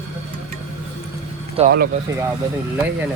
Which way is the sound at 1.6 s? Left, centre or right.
Right.